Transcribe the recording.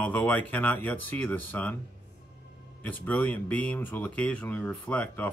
Although I cannot yet see the sun, its brilliant beams will occasionally reflect off.